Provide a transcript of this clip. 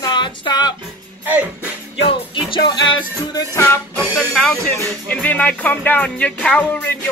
Non-stop. Hey, yo, eat your ass to the top of the mountain, and then I come down, you're cowering, you.